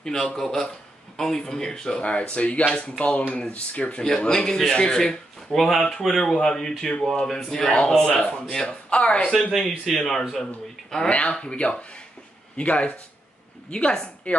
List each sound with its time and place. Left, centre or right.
0.0 s speech: centre
5.9 s speech: centre
7.2 s speech: centre
7.5 s speech: centre
9.6 s a woman's voice: centre